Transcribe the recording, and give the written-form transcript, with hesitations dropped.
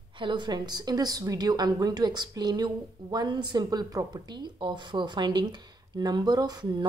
Hello friends, in this video I'm going to explain you one simple property of finding number of